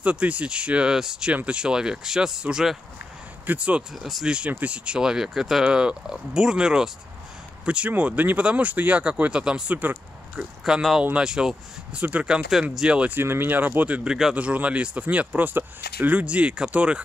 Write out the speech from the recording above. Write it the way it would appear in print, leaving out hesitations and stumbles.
Тысяч с чем-то человек. Сейчас уже 500 с лишним тысяч человек. Это бурный рост. Почему? Да не потому, что я какой-то там супер канал начал, супер контент делать, и на меня работает бригада журналистов. Нет, просто людей, которых